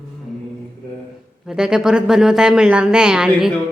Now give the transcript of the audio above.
आणि इकडं आता काय परत बनवताय मिळणार नाही आणि.